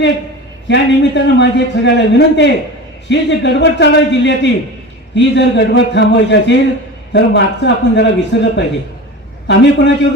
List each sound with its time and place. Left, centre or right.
0.7 s a man's voice: left